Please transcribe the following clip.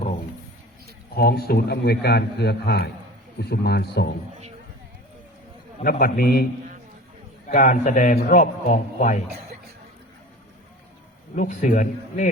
รง ของศูนย์อำนวยการเครือข่ายกุสุมาน2ณ บัดนี้ การแสดงรอบกองไฟ ลูกเสือเน